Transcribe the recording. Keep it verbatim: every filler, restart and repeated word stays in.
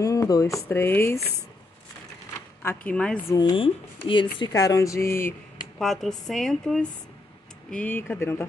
Um, dois, três. Aqui mais um. E eles ficaram de quatrocentos e... Cadê? Não tá